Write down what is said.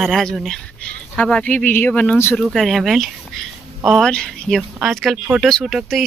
नाराज होने। अब आप ही वीडियो बनाना शुरू करें मैंने। और यो आजकल फोटो शूट तो।